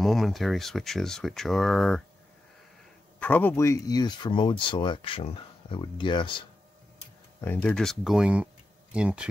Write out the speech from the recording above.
Momentary switches, which are probably used for mode selection, I would guess. I mean, they're just going into